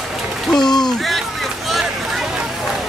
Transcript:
Woo!